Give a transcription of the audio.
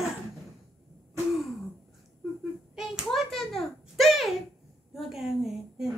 Tem conta não? Tem!